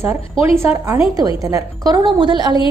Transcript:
போலீசார் அணைத்து வைத்தனர். கொரோனா முதல் அலையை